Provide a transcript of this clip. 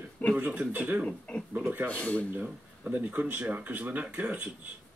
There was nothing to do but look out of the window, and then you couldn't see out because of the net curtains.